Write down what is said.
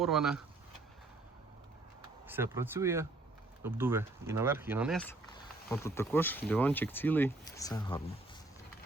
Порване. Все працює, обдуви і наверх, і на низ. Ось тут також диванчик цілий, все гарно.